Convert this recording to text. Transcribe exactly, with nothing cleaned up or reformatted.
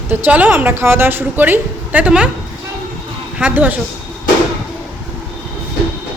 তো চলো আমরা খাওয়া দাওয়া শুরু করি, তাই তো মা? হাত ধোয়া আসো।